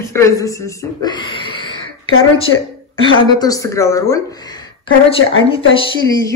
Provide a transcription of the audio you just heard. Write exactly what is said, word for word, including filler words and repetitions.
Которая здесь висит. Короче, она тоже сыграла роль. Короче, они тащили ее.